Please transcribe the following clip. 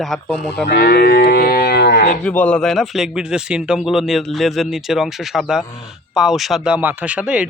হাত পা মোটা না হলে এটাকে ফ্লেকভি বলা যায় না। ফ্লেকভির যে সিমটমগুলো, লেজের নিচের অংশ সাদা, পাও সাদা, মাথা সাদা।